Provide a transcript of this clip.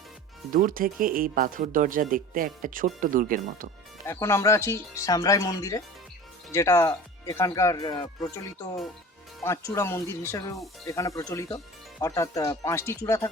দূর থেকে এই পাথর দরজা দেখতে একটা ছোট্ট দুর্গের মতো। এখন আমরা আছি শ্যামরায় মন্দিরে, যেটা এখানকার প্রচলিত পাঁচচূড়া মন্দির হিসেবেও এখানে প্রচলিত। অর্থাৎ পাঁচটি চূড়া থাকা।